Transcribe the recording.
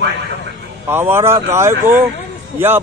आवारा गाय को या।